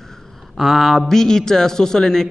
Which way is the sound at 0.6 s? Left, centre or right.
Centre.